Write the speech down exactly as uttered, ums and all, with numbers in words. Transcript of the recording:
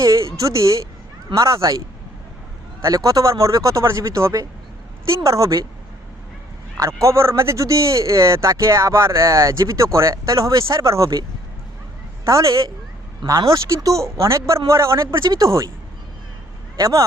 যদি মারা যায় তাহলে কতবার মরবে, কতবার জীবিত হবে? তিনবার হবে। আর কবরের মধ্যে যদি তাকে আবার জীবিত করে তাহলে হবে চারবার হবে। তাহলে মানুষ কিন্তু অনেকবার মরে, অনেকবার জীবিত হয়। এবং।